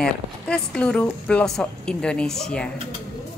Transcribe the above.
Ke seluruh pelosok Indonesia.